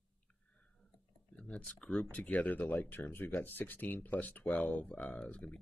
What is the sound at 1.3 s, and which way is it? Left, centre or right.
Speech, left.